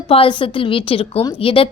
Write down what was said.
பாரிசத்தில் வீற்றிருக்கும்.